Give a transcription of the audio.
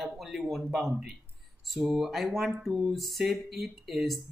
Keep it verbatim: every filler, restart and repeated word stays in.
Only one boundary. So I want to save it as.